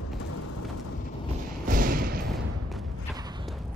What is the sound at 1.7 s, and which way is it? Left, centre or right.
Thump, right.